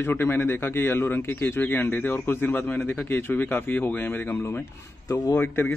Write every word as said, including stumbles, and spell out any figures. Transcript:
छोटे मैंने देखा कि येलो रंग के केचुए के अंडे थे और कुछ दिन बाद मैंने देखा केचुए भी काफ़ी हो गए हैं मेरे गमलों में। तो वो एक तरीके।